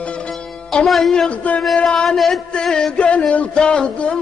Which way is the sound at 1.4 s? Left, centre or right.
Left.